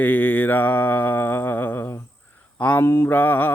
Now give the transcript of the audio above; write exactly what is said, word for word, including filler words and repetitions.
আমরা।